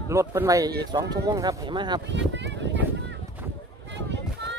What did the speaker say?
รถเพิ่นไว้อีก2 ชั่วโมงครับ เห็นไหมครับ